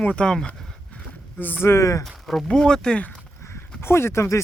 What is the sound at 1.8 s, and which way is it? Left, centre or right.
Speech, left.